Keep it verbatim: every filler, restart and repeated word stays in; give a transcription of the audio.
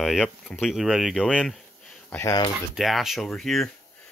Uh, yep, completely ready to go in. I have the dash over here.